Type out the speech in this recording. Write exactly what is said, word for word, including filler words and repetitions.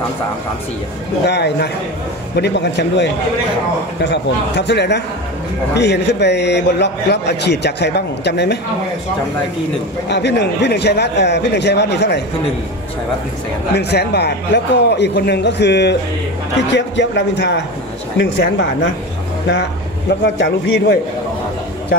สามสามสามสี่ ได้นะ วันนี้ป้องกันแชมป์ด้วยนะครับผมทำสำเร็จนะ พี่เห็นขึ้นไปบนล็อกรับอาชีพจากใครบ้างจำได้ไหม จำได้พี่หนึ่ง อ่าพี่หนึ่งพี่หนึ่งชัยวัฒน์เอ่อพี่หนึ่งชัยวัฒน์นี่เท่าไหร่ พี่หนึ่งชัยวัฒน์หนึ่งแสน หนึ่งแสนบาท แล้วก็อีกคนหนึ่งก็คือพี่เจี๊ยบเจี๊ยบรามินทาหนึ่งแสนบาทนะนะฮะแล้วก็จากลูกพี่ด้วย